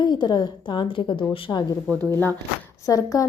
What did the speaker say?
ಈ ಥರ ತಾಂತ್ರಿಕ ದೋಷ ಆಗಿರ್ಬೋದು, ಇಲ್ಲ ಸರ್ಕಾರ.